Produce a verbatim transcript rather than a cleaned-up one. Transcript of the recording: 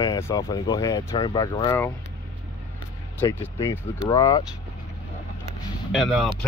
Man, so I'm gonna go ahead and turn back around, take this thing to the garage, and uh, play.